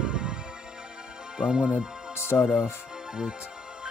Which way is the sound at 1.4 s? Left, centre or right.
Right.